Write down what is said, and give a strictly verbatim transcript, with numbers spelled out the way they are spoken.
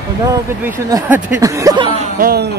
Wala, graduation na natin. Um,